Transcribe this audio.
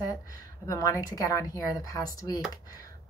I've been wanting to get on here the past week.